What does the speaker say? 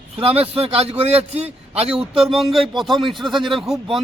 সুনামের সঙ্গে কাজ করে যাচ্ছি। আজকে উত্তরবঙ্গে এই প্রথম ইনস্টলেশন যেটা খুব বন্ধ।